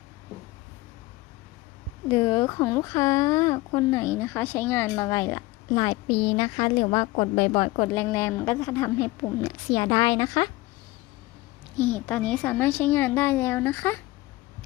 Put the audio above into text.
หรือของลูกค้าคนไหนนะคะ ใช้งานมาหลายปีนะคะ หรือว่ากดบ่อยๆ กดแรงๆ มันก็จะทำให้ปุ่มเนี่ยเสียได้นะคะ นี่ตอนนี้สามารถใช้งานได้แล้วนะคะ